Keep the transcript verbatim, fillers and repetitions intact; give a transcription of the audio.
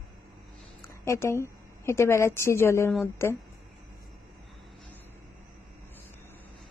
এটাই হেঁটে বেড়াচ্ছি জলের মধ্যে।